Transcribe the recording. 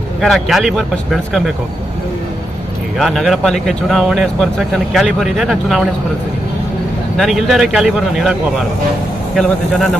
ಯಾಕಂದ್ರೆ ಆ calibre first ಬೆಳೆಸ್ಕೊಬೇಕು. ಈಗ ನಗರ ಪಾಲಿಕೆ ಚುನಾವಣೆ ಸ್ಪರ್ಧಿಸಕ್ಕೆ ನನಗೆ ಕ್ಯಾಲಿಬರ್ ಇದೆ, ನಾನು ಚುನಾವಣೆ ಸ್ಪರ್ಧಿಸ್ತೀನಿ. ನನಗೆ ಇಲ್ಲದೇ ಇರೋ ಕ್ಯಾಲಿಬರ್ ನಾನು ಹೇಳಕ್ಕೆ ಹೋಗಬಾರ್ದು. ಕೆಲವೊಂದು ಜನ ನಮ್ಮ.